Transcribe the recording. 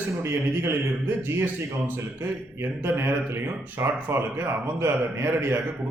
நிதிகளிலிருந்து GST கவுன்சிலுக்கு எந்த நேரத்திலையும் ஷார்ட்ஃபாலுக்கு அவங்க அதை நேரடியாக.